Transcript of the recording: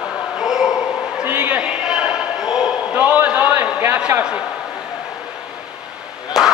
ठीक है, दो दो गैप शॉट से।